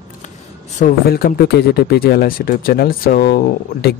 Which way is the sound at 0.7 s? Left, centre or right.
Left.